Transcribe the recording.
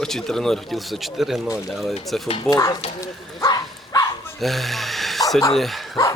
Хочуть 3-0, хотілося 4-0, але це футбол. Сьогодні.